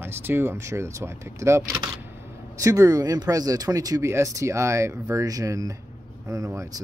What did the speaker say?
Too. I'm sure that's why I picked it up. Subaru Impreza 22B STI version. I don't know why it says